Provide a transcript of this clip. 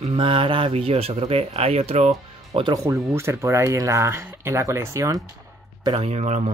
Maravilloso. Creo que hay otro Hulkbuster por ahí en la colección, pero a mí me mola un